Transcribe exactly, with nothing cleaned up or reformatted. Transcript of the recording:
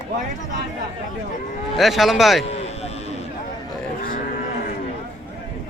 এ সালাম ভাই।